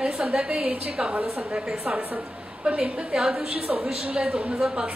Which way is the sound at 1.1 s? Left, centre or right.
Right.